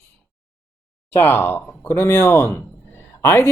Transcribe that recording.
자, 그러면